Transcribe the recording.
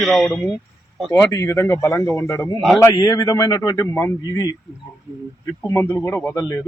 రావడము, తోట ఈ విధంగా బలంగా ఉండడము, మళ్ళా ఏ విధమైనటువంటి ఇది డ్రిప్ మందులు కూడా వదలలేదు.